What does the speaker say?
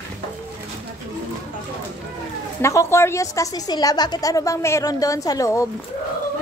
Nako-curious kasi sila. Bakit ano bang meron doon sa loob?